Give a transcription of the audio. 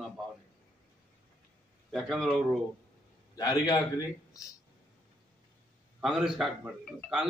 ಭಾವನೆ. ಯಾಕಂದ್ರೆ ಅವರು ಯಾರಿಗೆ ಹಾಕ್ರಿ, ಕಾಂಗ್ರೆಸ್ಗೆ ಹಾಕ್ಬೇಡ್ರಿ. ಕಾಂಗ್ರೆಸ್.